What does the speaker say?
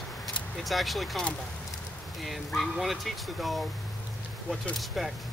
It's actually combat, and we want to teach the dog what to expect.